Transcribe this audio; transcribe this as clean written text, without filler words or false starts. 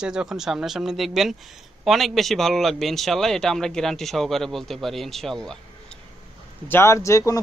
যখন সামনাসামনি দেখবেন অনেক বেশি ভালো লাগবে ইনশাল্লাহ, এটা আমরা গ্যারান্টি সহকারে বলতে পারি ইনশাল্লাহ। যার যে কোনো।